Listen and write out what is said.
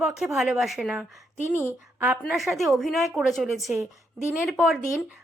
পক্ষে ভালোবাসে না। তিনি আপনার সাথে অভিনয় করে চলেছে দিনের পর দিন।